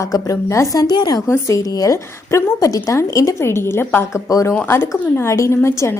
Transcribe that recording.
பார்க்க போகிறோம்னா சந்தியா ராகம் சீரியல் ப்ரொமோ பற்றி தான் இந்த வீடியோவில் பார்க்க போகிறோம். அதுக்கு முன்னாடி நம்ம சேனல்